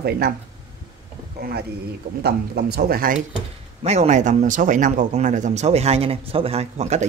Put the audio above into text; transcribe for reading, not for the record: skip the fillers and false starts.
6,5. Con này thì cũng tầm tầm 6,2. Mấy con này tầm 6,5, còn con này là tầm 6,2 nha anh em, 6,2 khoảng cách ở.